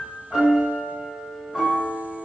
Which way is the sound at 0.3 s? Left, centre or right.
Centre.